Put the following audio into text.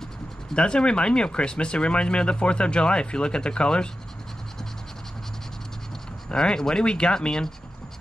Doesn't remind me of Christmas. It reminds me of the 4th of July if you look at the colors. All right, what do we got, man?